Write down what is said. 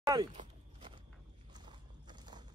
Ready.